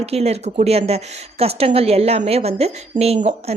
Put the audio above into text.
வாழ்க்கையில் இருக்கக்கூடிய அந்த கஷ்டங்கள் எல்லாமே வந்து நீங்கும்.